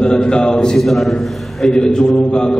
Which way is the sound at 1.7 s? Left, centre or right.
Left.